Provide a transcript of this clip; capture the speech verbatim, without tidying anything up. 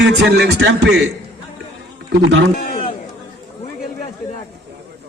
দিয়েছেন লেগ স্ট্যাম্পে, কিন্তু দারুণ।